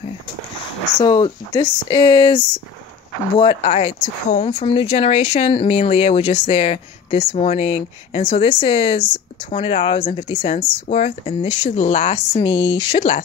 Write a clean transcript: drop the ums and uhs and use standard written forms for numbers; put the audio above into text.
Okay. So this is what I took home from New Generation. Me and Leah were just there this morning. And so this is $20.50 worth, and this should last me.